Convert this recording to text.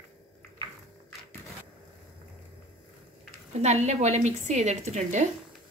നല്ലപോലെ മിക്സ് ചെയ്തെടുത്തിട്ടുണ്ട്.